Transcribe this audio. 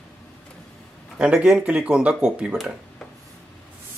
And again click on the copy button.